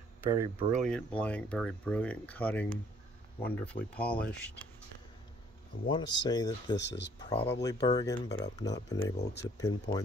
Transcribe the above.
Very brilliant blank, very brilliant cutting, wonderfully polished. I want to say that this is probably Bergen, but I've not been able to pinpoint.